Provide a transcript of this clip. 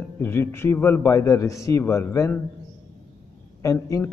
Retrieval by the receiver. When an